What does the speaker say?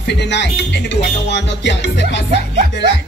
For the night, any boy don't want no girl, step aside, leave the line.